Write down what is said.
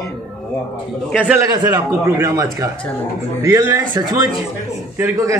कैसा लगा सर आपको प्रोग्राम आज का? रियल में सचमुच तेरे को कैसा?